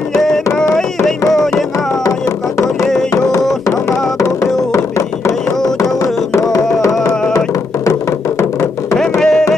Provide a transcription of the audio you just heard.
Llemay, fey mo llemay, llükatuleyu, ñoma ko mew pileyu chawün ay. Femngechi.